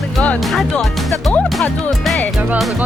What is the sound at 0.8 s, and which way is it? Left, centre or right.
Speech, centre.